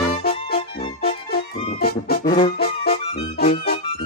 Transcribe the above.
(no speech)